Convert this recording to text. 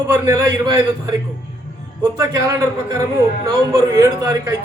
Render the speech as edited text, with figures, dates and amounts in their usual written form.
October నెల 25 తారీఖు, కొత్త క్యాలెండర్ ప్రకారము నవంబరు 7 తారీఖు.